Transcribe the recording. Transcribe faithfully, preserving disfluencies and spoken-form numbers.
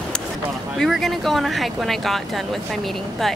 We were gonna go on a hike when I got done with my meeting, but